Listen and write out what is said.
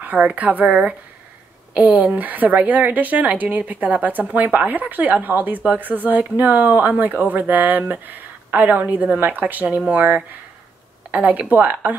hardcover in the regular edition. I do need to pick that up at some point, but I had actually unhauled these books. I was like, no, I'm like over them. I don't need them in my collection anymore. And I bought